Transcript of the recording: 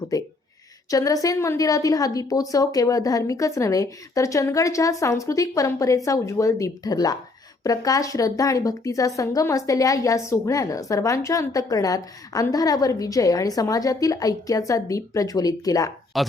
होते. चंद्रसेन मंदिरातील हा दीपोत्सव केवळ धार्मिकच नव्हे, तर चंदगडच्या सांस्कृतिक परंपरेचा उज्ज्वल दीप ठरला. प्रकाश, श्रद्धा आणि भक्तीचा संगम असलेल्या या सोहळ्यानं सर्वांच्या अंतःकरणात अंधारावर विजय आणि समाजातील ऐक्याचा दीप प्रज्वलित केला.